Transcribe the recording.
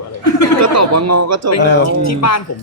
ก็ตอบว่างอก็จบแล้ว ที่บ้านผม